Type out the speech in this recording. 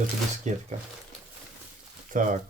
Тобі скидка. Так.